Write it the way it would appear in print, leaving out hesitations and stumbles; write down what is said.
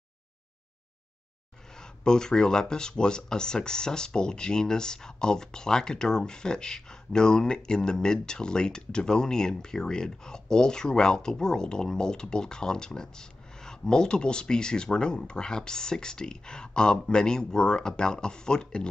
Bothriolepis was a successful genus of placoderm fish known in the mid to late Devonian period all throughout the world on multiple continents. Multiple species were known, perhaps 60. Many were about a foot in